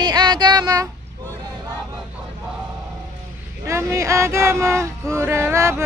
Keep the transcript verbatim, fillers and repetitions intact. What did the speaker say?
Agama, demi agama ku rela.